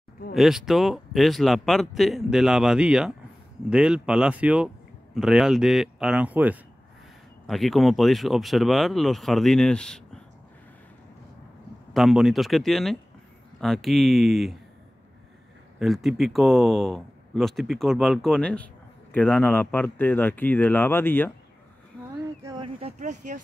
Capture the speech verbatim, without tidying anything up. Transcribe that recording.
Esto es la parte de la abadía del Palacio Real de Aranjuez. Aquí, como podéis observar, los jardines tan bonitos que tiene. Aquí el típico, los típicos balcones que dan a la parte de aquí de la abadía. Ay, qué bonito, es precioso.